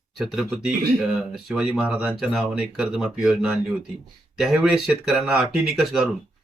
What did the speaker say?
छत्रपती शिवाजी महाराजांच्या नावाने एक कर्जमाफी योजना आणली होती. त्यावेळेस शेतकऱ्यांना अटी निकष घालून.